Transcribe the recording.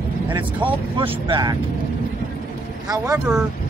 And it's called Pushback. However,